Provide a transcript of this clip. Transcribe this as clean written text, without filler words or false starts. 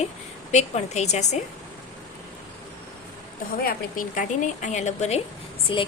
Pack પણ થઈ જશે. તો હવે આપણે પિન કાઢીને અહીંયા લબ્બરે સિલાઈ.